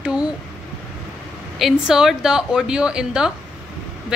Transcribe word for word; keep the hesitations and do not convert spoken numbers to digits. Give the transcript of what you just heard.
To insert the audio in the